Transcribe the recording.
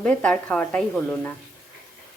তার খাওয়াটাই হলো না।